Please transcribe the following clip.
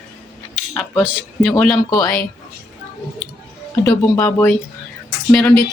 Tapos, yung ulam ko ay adobong baboy. Meron dito.